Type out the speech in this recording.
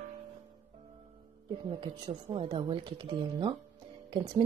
كيف ما كتشوفوا هذا هو الكيك ديالنا. كنتمنى.